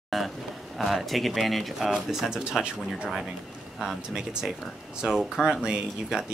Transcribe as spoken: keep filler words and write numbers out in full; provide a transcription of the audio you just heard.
Uh, take advantage of the sense of touch when you're driving um, to make it safer. So currently you've got the